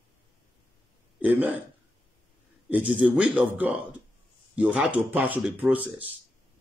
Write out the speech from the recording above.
Amen. It is the will of God. You have to pass through the process.